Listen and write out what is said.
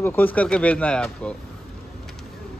को खुश करके भेजना है आपको।